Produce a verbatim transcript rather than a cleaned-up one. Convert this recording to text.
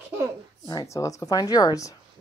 All right, so let's go find yours.